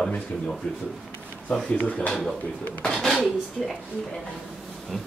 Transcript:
That means can be operated. Some cases cannot be operated. But it's still active and.